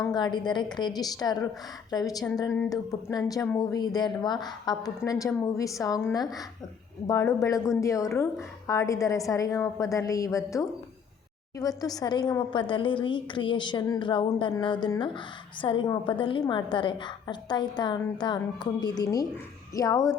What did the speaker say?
ಹಾಡಿದ್ದಾರೆ. Crazy star ರವಿಚಂದ್ರನ್ದು ಪುಟ್ಟನಂಜ movie ಇದೆ ಅಲ್ವಾ, ಆ ಪುಟ್ಟನಂಜ ಮೂವಿ ಸಾಂಗ್ನ ಬಾಳು ಬೆಳಗುಂದಿ ಅವರು ಹಾಡಿದ್ದಾರೆ ಸರಿಗಮಪದಲ್ಲಿ ಇವತ್ತು. ಇವತ್ತು ಸರಿಗಮಪದಲ್ಲಿ ರೀಕ್ರಿಯೇಷನ್ ರೌಂಡ್ ಅನ್ನೋದನ್ನು ಸರಿಗಮಪದಲ್ಲಿ ಮಾಡ್ತಾರೆ. ಅರ್ಥ ಆಯ್ತಾ ಅಂತ ಅಂದ್ಕೊಂಡಿದ್ದೀನಿ. ಯಾವ.